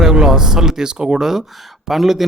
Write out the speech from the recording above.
డ్రైవ్లో అస్సలు తీసుకోకూడదు. పండ్లు.